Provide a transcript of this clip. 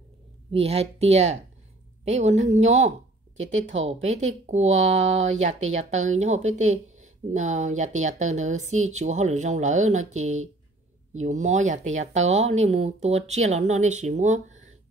Vì hai tia bé ôn hăng nhỏ chỉ tê thổ bé tê qua ya tê ya tơ nhỏ bé tê ya tê ya tơ nữa xí chú họ lựa rong lỡ nó chỉ dù mò ya tê ya tơ nên mua tua chia nó nên chỉ mua.